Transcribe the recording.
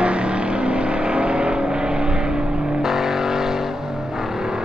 (no speech)